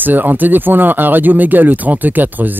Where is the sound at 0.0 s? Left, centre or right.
Right.